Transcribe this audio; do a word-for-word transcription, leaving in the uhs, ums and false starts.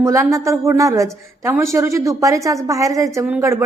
मुलांना तर होणारच. त्यामुळे शरूची दुपारीच आज बाहेर जायचं म्हणून गडबड.